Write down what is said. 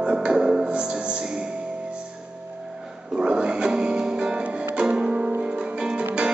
Because disease relief.